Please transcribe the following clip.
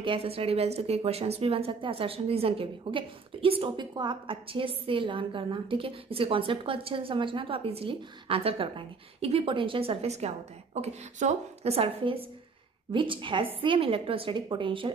Case study based के questions भी बन सकते हैं, असर्शन रीजन के भी। ओके, तो इस टॉपिक को आप अच्छे से लर्न करना, ठीक है, इसके कॉन्सेप्ट को अच्छे से समझना, तो आप इजीली आंसर कर पाएंगे। इक्विपोटेंशियल सरफेस क्या होता है? Okay, so the surface which has same electrostatic potential।